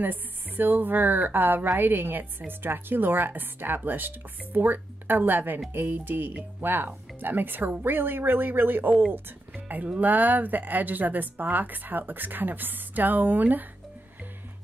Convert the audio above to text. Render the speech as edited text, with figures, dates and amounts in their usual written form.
This silver writing, it says Draculaura established 411 AD. Wow, that makes her really, really, really old. I love the edges of this box, how it looks kind of stone.